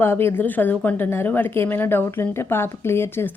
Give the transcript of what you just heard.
బాబు ఇద్దరు చదువుకుంటున్నారు. వాడికి ఏమైనా డౌట్లు ఉంటే పాప క్లియర్ చేస్తుంది.